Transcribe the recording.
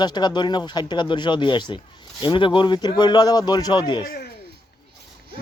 টাকার দড়ি না 60 টাকার দড়ি সহ দিয়ে আসছে। এমনিতে গরু বিক্রি করে লওয়া, আবার দড়ি সহ দিয়ে আসছে।